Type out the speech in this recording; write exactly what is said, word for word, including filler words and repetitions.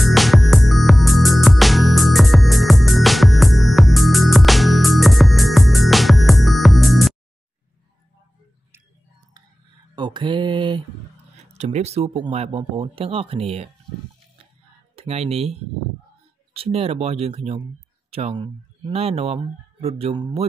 OK ជំរាបសួរពុកម៉ែបងប្អូនទាំងអស់គ្នា។ ថ្ងៃនេះ Channel របស់យើងខ្ញុំចង់ណែនាំរថយន្តមួយ។